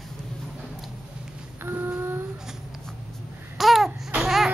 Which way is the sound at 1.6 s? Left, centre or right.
Right.